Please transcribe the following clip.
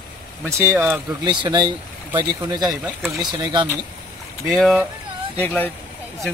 मोनसे गोग्लैसोनाय बायदिखौनो जाहैबाय, गोग्लैसोनाय गामि बेयो। देग्लाय। जों।